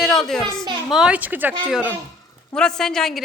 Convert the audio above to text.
Alıyoruz. Pembe. Mavi çıkacak diyorum. Murat, sence hangi